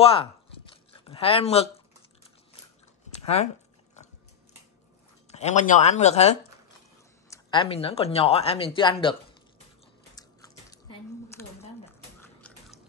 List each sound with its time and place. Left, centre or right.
0.0 s speech: centre
5.3 s speech: left
10.1 s biting: centre
12.2 s a sound: centre